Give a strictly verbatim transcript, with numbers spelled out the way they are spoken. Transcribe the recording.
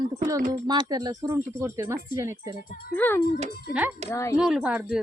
ಕುಲೊಂದು ಮಾತೆಲ್ಲ ಸುರುಂಟು ಕೊಡ್ತೇವೆ, ಮಸ್ತ್ ಜನ ಇರ್ತಾರೆ. ನೂಲು ಪಾಡ್ದು.